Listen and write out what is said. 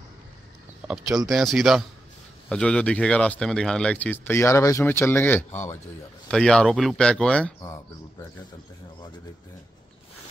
अब चलते हैं सीधा, जो जो दिखेगा रास्ते में दिखाने लायक चीज़। तैयार है भाई सुमित चलने के? हाँ भाई तैयार है। तैयार हो, बिल्कुल पैक हो है? हाँ बिल्कुल पैक है, चलते हैं अब आगे देखते हैं।